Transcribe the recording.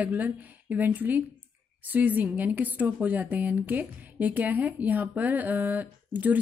Regular eventually ceasing, यानी कि stop हो जाते हैं। यानी कि ये क्या है, यहाँ पर जो।